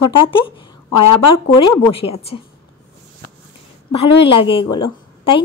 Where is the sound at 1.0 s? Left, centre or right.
Left.